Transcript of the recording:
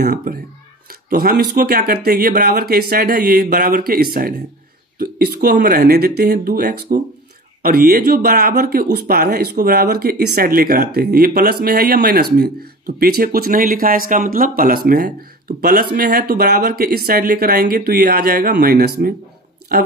यहाँ पर है। तो हम इसको क्या करते हैं, ये बराबर के इस साइड है, ये बराबर के इस साइड है, तो इसको हम रहने देते हैं 2x को, और ये जो बराबर के उस पार है इसको बराबर के इस साइड लेकर आते हैं। ये प्लस में है या माइनस में है, तो पीछे कुछ नहीं लिखा है, इसका मतलब प्लस में है। तो प्लस में है तो बराबर के इस साइड लेकर आएंगे तो ये आ जाएगा माइनस में। अब